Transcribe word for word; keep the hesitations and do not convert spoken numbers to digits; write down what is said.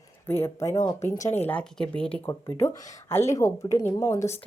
ಏನೋ ಪಿಂಚಣಿ ಇಲಾಖೆಗೆ ಭೇಟಿ ಕೊಟ್ಬಿಟ್ಟು ಅಲ್ಲಿ ಹೋಗ್ಬಿಟ್ಟು ನಿಮ್ಮ ಒಂದು.